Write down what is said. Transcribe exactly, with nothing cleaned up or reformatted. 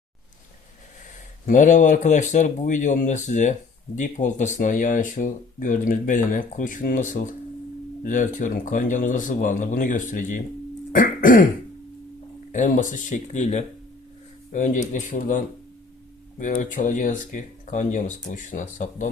Merhaba arkadaşlar, bu videomda size dip oltasına, yani şu gördüğümüz bedene kurşunu nasıl düzeltiyorum, kancamız nasıl bağlanır bunu göstereceğim. En basit şekliyle öncelikle şuradan bir ölçü alacağız ki kancamız kurşuna saplanmasın.